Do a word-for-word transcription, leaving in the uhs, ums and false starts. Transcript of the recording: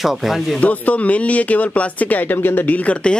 Shop है। हाँ जी। दोस्तों मेनली ये केवल प्लास्टिक के आइटम के अंदर डील करते हैं।